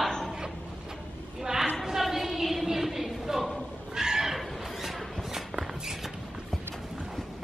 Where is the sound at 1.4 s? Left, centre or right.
Centre.